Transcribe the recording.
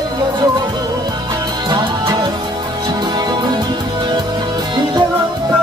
이대로.